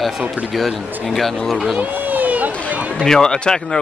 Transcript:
I felt pretty good and got in a little rhythm. You know, attacking their